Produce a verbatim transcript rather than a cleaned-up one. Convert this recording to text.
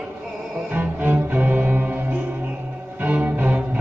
(no speech)